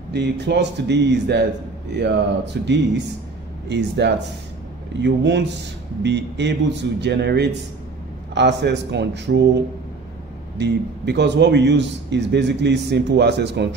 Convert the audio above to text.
The clause to this is that you won't be able to generate access control, because what we use is basically simple access control.